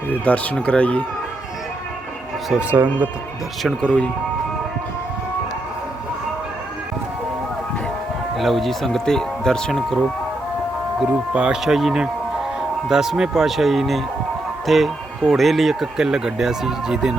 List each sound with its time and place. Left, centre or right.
0.1 s speech: centre
2.7 s speech: centre
3.8 s speech: centre
8.4 s speech: centre
11.0 s speech: centre